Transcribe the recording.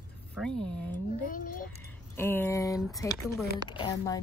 friend and take a look at my